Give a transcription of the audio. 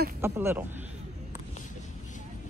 Up a little.